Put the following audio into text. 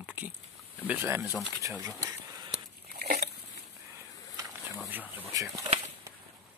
Ząbki. Bierzemy ząbki, trzeba wziąć. Trzeba wziąć, zobaczymy.